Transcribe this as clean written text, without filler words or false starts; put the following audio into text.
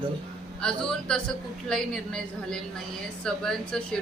अजून तसं कुठलाही निर्णय झालेला नाहीये. सभांचं.